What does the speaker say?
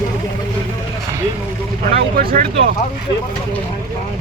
ઉપર સાઈડ તો.